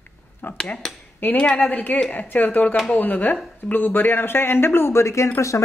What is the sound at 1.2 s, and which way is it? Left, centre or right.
Speech, left.